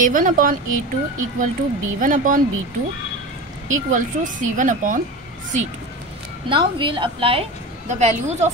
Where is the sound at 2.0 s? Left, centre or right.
Right.